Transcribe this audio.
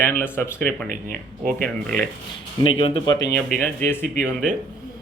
சேனலை சப்ஸ்கிரைப் பண்ணிக்கோங்க. ஓகே நண்பர்களே, இன்றைக்கி வந்து பார்த்தீங்க அப்படின்னா ஜேசிபி வந்து